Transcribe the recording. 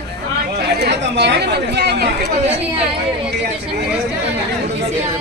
Education minister.